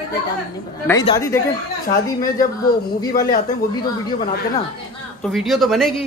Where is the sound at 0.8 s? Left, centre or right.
Centre.